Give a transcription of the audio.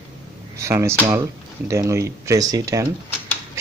Some small, then we press it and.